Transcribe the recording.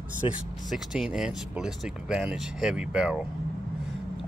16-inch Ballistic Advantage heavy barrel.